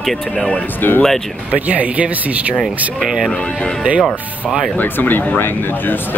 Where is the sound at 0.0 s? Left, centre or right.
Centre.